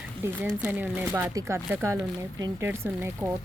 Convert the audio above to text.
Designs అని ఉన్నాయి, batik అద్దకాలు ఉన్నాయి, ప్రింటెడ్స్ ఉన్నాయి.